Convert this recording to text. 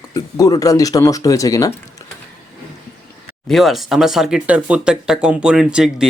কোনো ট্রানজিস্টর নষ্ট হয়েছে কিনা। ভিউয়ার্স, আমরা সার্কিটটার প্রত্যেকটা কম্পোনেন্ট চেক দিয়ে।